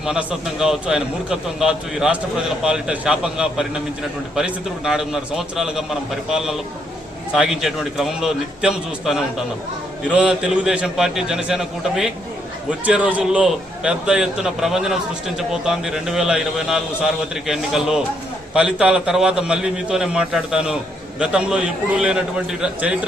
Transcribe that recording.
మనస్తత్వం కావచ్చు, ఆయన మూర్ఖత్వం కావచ్చు, ఈ రాష్ట్ర ప్రజల పాలిట శాపంగా పరిణమించినటువంటి పరిస్థితులు 4.5 సంవత్సరాలుగా మనం పరిపాలనలో సాగించేటువంటి క్రమంలో నిత్యం చూస్తూనే ఉంటున్నాం. ఈరోజు తెలుగుదేశం పార్టీ జనసేన కూటమి వచ్చే రోజుల్లో పెద్ద ఎత్తున ప్రభంజనం సృష్టించబోతోంది. 2024 సార్వత్రిక ఎన్నికల్లో ఫలితాల తర్వాత మళ్ళీ మీతోనే మాట్లాడతాను. గతంలో ఎప్పుడూ లేనటువంటి చరిత్ర.